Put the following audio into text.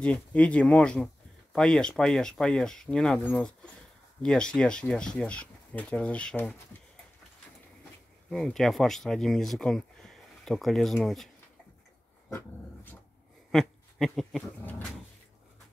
Иди, иди, можно. Поешь, поешь, поешь. Не надо нос. Ешь, ешь, ешь, ешь. Я тебе разрешаю. Ну, у тебя фарш с одним языком только лизнуть.